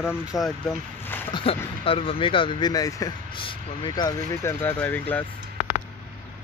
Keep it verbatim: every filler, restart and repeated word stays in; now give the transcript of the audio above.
सा एकदम। और मम्मी का अभी भी नहीं, मम्मी का अभी भी चल रहा है ड्राइविंग क्लास।